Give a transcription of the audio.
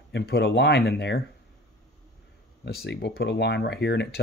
And put a line in there. Let's see, we'll put a line right here, and it